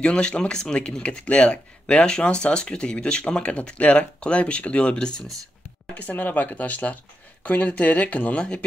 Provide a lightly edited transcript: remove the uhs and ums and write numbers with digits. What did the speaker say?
Videonun açıklama kısmındaki linke tıklayarak veya şu an sağ üst köşedeki video açıklama kartına tıklayarak kolay bir şekilde üye olabilirsiniz. Herkese merhaba arkadaşlar. CoinTR kanalına hepiniz.